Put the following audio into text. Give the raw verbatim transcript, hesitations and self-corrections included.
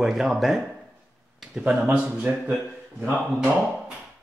Grands bains, dépendamment si vous êtes grand ou non.